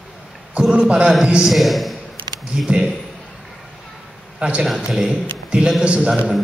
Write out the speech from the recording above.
කුරුළු පරාදීසය ගීතය රචනා කළේ තිලක සුධර්මන්.